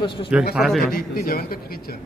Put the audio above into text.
Oke, makasih, Mas. Jadi tinjauan ke gereja.